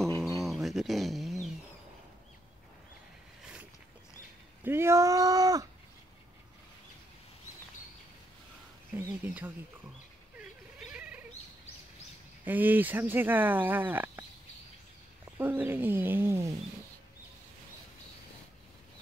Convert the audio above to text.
왜 그래? 주니어! 내 새끼는 저기 있고. 에이, 삼세가. 왜 그러니?